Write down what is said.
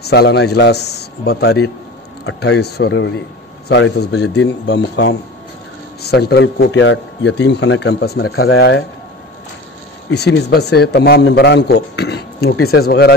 सालाना इजलास बतारीख 28 फरवरी 10:30 बजे दिन बमुकाम सेंट्रल कोर्टयार्ड यतीम खाना कैंपस में रखा गया है। इसी निस्बत से तमाम मेम्बरान को नोटिस वगैरह।